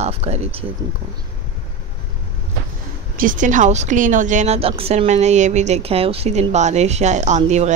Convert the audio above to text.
साफ़ कर रही थी उनको। जिस दिन हाउस क्लीन हो जाए ना, तो अक्सर मैंने ये भी देखा है उसी दिन बारिश या आंधी वगैरह।